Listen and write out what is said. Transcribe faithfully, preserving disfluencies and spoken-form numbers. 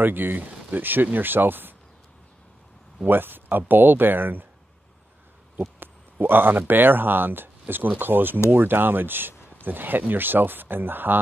Argue that shooting yourself with a ball bearing and a bare hand is going to cause more damage than hitting yourself in the hand.